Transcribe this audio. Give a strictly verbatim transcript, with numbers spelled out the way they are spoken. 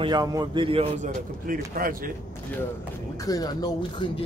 Y'all more videos of the completed project. Yeah, we couldn't. I know we couldn't get.